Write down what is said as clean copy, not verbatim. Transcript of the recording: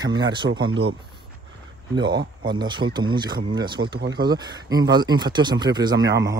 Camminare solo quando le ho, quando ascolto musica, ascolto qualcosa. Infatti ho sempre presa mia mamma.